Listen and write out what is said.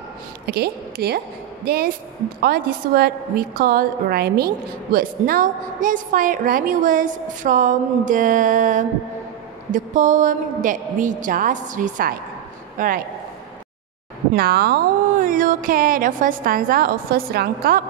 Okay, clear? There's all this word we call rhyming words. Now, let's find rhyming words from the poem that we just recite. Alright. Now, look at the first stanza or first rangkap.